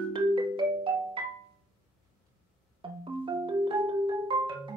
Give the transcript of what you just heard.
(no speech)